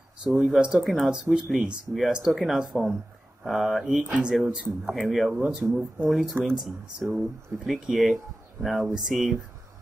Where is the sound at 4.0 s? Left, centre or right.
Centre.